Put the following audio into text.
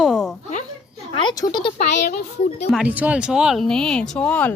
হ্যাঁ? আরে ছোট তো পায়ে এরকম ফুট দেবো। বাড়ি চল, চল নে চল।